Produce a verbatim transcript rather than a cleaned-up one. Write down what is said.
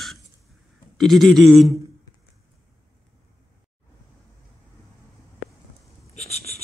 Din.